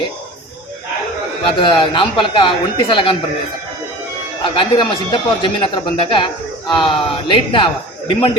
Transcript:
ಅದರ ನಾಮಫಲಕ ಒಂಟಿ ಸಲಗ ಅಂತ ಬಂದಿದೆ ಸರ್. ಆ ಗಾಂಧಿಗ್ರಾಮ ಸಿದ್ದಪ್ಪ ಅವ್ರ ಜಮೀನು ಹತ್ರ ಬಂದಾಗ ಆ ಲೈಟ್ನ ಡಿಮ್ ಅಂಡ್.